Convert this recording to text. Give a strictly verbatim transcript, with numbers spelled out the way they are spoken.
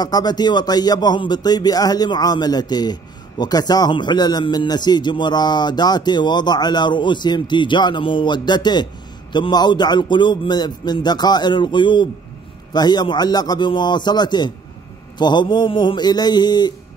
مراقبته، وطيبهم بطيب أهل معاملته، وكساهم حللا من نسيج مراداته، ووضع على رؤوسهم تيجان مودته، ثم أودع القلوب من ذخائر الغيوب فهي معلقة بمواصلته، فهمومهم إليه.